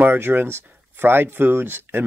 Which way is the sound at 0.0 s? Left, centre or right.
Right.